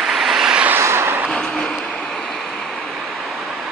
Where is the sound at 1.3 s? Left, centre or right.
Centre.